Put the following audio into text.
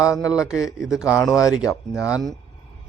ഭാഗങ്ങളിലൊക്കെ ഇത് കാണുമായിരിക്കാം. ഞാൻ